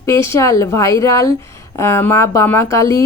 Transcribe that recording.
Special viral মা বামাকালী।